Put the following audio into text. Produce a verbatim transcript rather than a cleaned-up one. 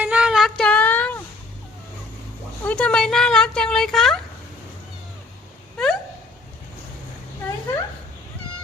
น่ารักจัง อุ้ยทำไมน่ารักจังเลยคะ ฮะ ไหนคะ?